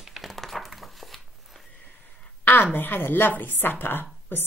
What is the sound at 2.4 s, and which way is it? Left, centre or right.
A woman's voice, left.